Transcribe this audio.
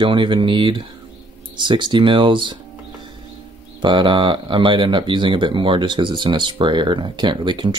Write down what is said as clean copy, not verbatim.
Don't even need 60 mils, but I might end up using a bit more just because it's in a sprayer and I can't really control.